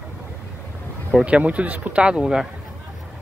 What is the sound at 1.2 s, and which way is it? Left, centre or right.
Speech, right.